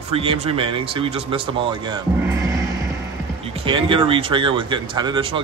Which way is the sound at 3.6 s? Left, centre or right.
Right.